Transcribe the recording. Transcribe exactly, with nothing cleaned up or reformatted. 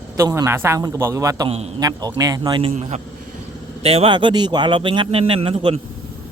ตรงข้างหน้าสร้างมันก็บอกอยู่ว่าต้องงัดออกแน่หน่อยนึงนะครับ แต่ว่าก็ดีกว่าเราไปงัดแน่นๆนะทุกคน